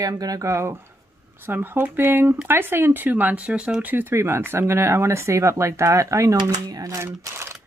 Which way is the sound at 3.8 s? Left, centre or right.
Right.